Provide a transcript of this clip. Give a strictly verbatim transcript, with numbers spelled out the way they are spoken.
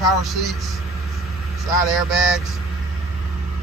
Power seats, side airbags.